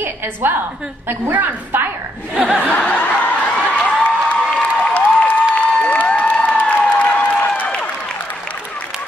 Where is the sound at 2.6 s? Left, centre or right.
Left.